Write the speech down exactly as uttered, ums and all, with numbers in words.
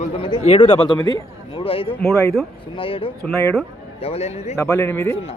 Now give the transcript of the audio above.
ఏడు డబల్ తొమ్మిది. మూడు ఐదు. మూడు ఐదు. సున్నా ఏడు. సున్నా ఏడు. డబల్ ఎనిమిది. డబల్ ఎనిమిది. సున్నా.